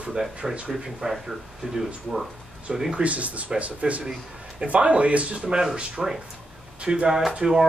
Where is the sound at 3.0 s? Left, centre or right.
Right.